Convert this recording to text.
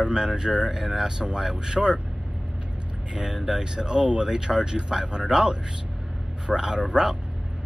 Manager and asked him why it was short. And he said, oh, well, they charge you $500 for out of route.